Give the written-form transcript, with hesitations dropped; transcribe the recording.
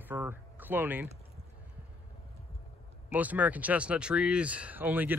For cloning. Most American chestnut trees only get